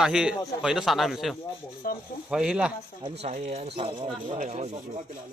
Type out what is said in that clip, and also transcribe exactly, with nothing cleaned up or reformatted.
Hi hoi na sa na min se. Hoi hi la an sa hi an sa hoi hoi hoi.